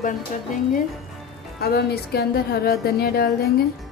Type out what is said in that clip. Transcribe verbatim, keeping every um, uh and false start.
बंद कर देंगे। अब हम इसके अंदर हरा धनिया डाल देंगे।